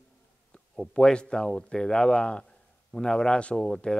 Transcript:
opuesta o te daba un abrazo o te